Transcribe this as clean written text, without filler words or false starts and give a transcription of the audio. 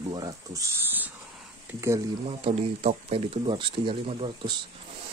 235 atau di Tokped itu 235 200.